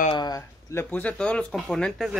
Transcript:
Le puse todos los componentes de